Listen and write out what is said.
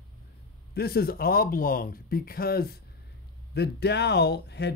This is oblonged because the dowel had